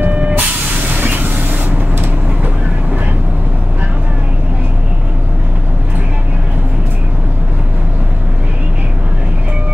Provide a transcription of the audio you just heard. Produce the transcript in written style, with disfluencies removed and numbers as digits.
(no speech)